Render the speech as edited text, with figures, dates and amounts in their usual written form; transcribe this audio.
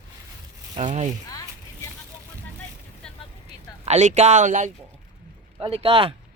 Ay. Alika, alika.